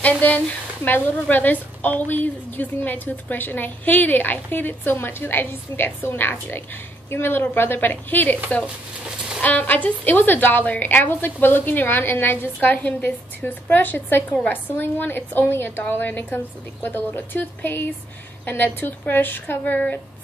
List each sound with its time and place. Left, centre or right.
0.0 s a woman's voice: left
9.4 s a woman's voice: left